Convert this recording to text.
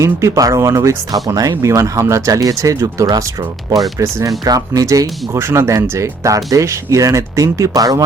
তিনটি পারমাণবিক স্থাপনায় বিমান হামলা চালিয়েছে যুক্তরাষ্ট্র। পরে প্রেসিডেন্ট ট্রাম্প নিজেই ঘোষণা দেন যে তার দেশ ইরানের তিনটি